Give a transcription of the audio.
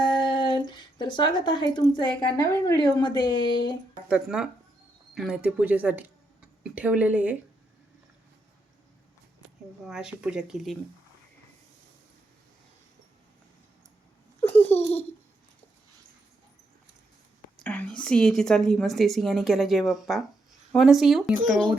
तर स्वागत आहे तुमचं एका नवीन व्हिडिओमध्ये. लागतात ना, ते पूजेसाठी ठेवलेले आहे. हे बघा, अशी पूजा केली मी. आणि सीएची चालली मस्ती. सियाने केला जय बाप्पा. हो ना सीयू? तर.